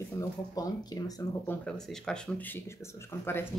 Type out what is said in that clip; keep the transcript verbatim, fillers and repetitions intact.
Com meu roupão, queria mostrar meu roupão pra vocês, que eu acho muito chique as pessoas quando parecem.